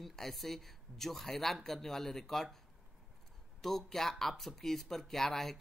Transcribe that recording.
ऐसे जो हैरान करने वाले रिकॉर्ड। तो क्या आप सबकी इस पर क्या राय है?